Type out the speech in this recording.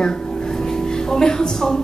我没有冲。